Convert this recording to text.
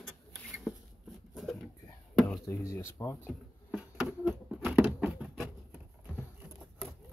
Okay, that was the easiest part.